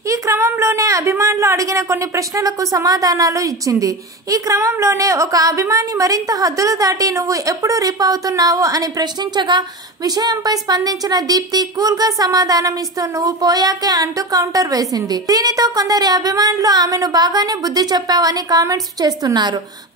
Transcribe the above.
ఈ క్రమంలోనే అభిమానులు అడిగిన కొన్ని ప్రశ్నలకు సమాధానాలు ఇచ్చింది. ఈ క్రమంలోనే ఒక అభిమాని మరింత హద్దులు దాటి నువ్వు ఎప్పుడు రిప్ అవుతున్నావు అని ప్రశ్నించగా విషయంపై స్పందించిన దీప్తి కూల్గా సమాధానం ఇస్తూ నువ్వు పోయాకే అంటూ కౌంటర్ వేసింది. దీనితో కొందరి అభిమానులు ఆమెను బాగానే బుద్ధి చెప్పావని కామెంట్స్ చేస్తున్నారు.